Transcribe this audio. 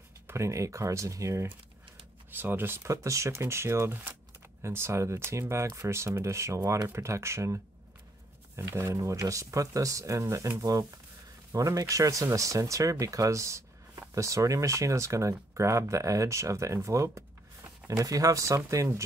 Putting 8 cards in here. So I'll just put the shipping shield inside of the team bag for some additional water protection. And then we'll just put this in the envelope. You want to make sure it's in the center because the sorting machine is going to grab the edge of the envelope. And if you have something